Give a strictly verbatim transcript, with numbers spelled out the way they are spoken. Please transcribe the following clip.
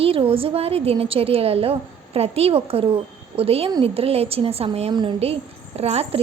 ఈ రోజువారి దినచర్యలలో ప్రతి ఒక్కరూ ఉదయం నిద్ర లేచిన సమయం నుండి రాత్రి.